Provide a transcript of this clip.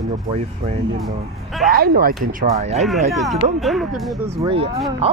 Your boyfriend, you know. But I know I can try. I know I can try. Don't look at me this way.